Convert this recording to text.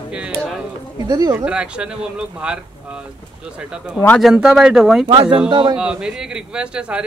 इधर ही होगा। इंटरेक्शन है वो हम लोग बाहर जो सेटअप है वहाँ जनता बाइट है, वहीं वहाँ जनता बाइट। मेरी एक रिक्वेस्ट है सारे।